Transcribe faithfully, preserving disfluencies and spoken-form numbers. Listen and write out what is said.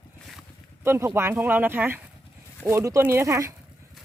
ต้นผักหวานของเรานะคะ โอ้ดูต้นนี้นะคะ